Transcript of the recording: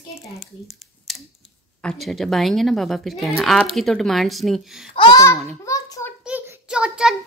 अच्छा, जब आएंगे ना बाबा फिर कहना, आपकी तो डिमांड्स नहीं खत्म होने। वो छोटी चोचो।